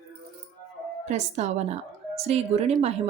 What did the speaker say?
ప్రస్తావన. శ్రీ గురుని మహిమ.